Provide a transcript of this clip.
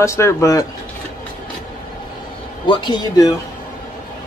Mustard, but what can you do?